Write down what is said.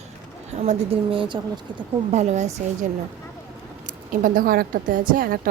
আমার দিদির মেয়ে চকলেট খেতে খুব ভালোবাসে, এই জন্য। এবার দেখো আর একটাতে আছে, আর একটা।